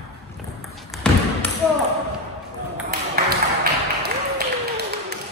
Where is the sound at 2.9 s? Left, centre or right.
Right.